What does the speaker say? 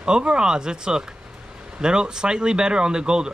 Overall, let's look. Little slightly better on the gold.